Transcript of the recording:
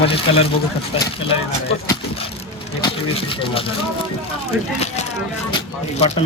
मध्ये कलर बघू शकता, कलर येणार आहे 120 रुपये मध्ये. कॉटन.